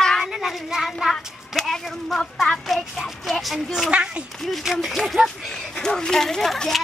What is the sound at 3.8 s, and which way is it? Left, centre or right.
Speech, centre.